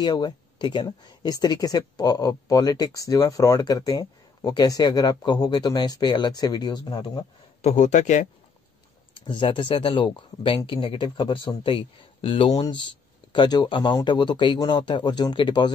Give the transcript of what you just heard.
दिया हुआ है, ठीक है ना। इस तरीके से पॉलिटिक्स जो है फ्रॉड करते हैं वो कैसे, अगर आप कहोगे तो मैं इस पे अलग से वीडियोस बना दूंगा। तो होता क्या है, ज़्यादा से ज़्यादा लोग बैंक की नेगेटिव खबर सुनते ही लोन्स का जो अमाउंट है वो तो कई गुना होता है, और जो उनके डिपॉजिट।